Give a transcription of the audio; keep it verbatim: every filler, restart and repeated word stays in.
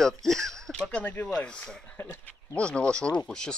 Пока набиваются. Можно вашу руку?